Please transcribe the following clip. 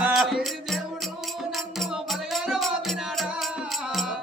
లేని దేవుడు నన్ను బలగాన వాపినాడా.